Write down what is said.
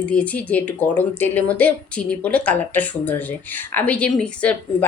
দিয়েছি যে একটু গরম তেলের মধ্যে চিনি পড়লে কালারটা সুন্দর আসে। আমি যে মিক্সার।